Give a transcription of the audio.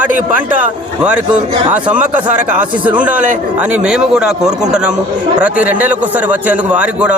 పంట వారికి ఆ సమ్మక్క సారక్క ఆశీస్సులు ఉండాలి అని మేము కూడా కోరుకుంటున్నాము. ప్రతి 2 ఏళ్ళకు ఒకసారి వచ్చేందుకు వారికి కూడా.